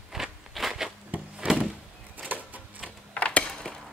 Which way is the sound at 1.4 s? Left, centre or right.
Right.